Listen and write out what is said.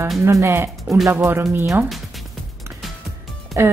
Non è un lavoro mio.